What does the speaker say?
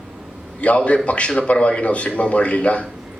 ಯಾವುದೇ ಪಕ್ಷದ ಪರವಾಗಿ ನಾವು ಸಿನಿಮಾ ಮಾಡಲಿಲ್ಲ.